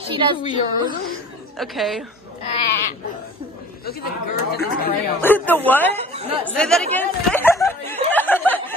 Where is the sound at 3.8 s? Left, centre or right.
Left.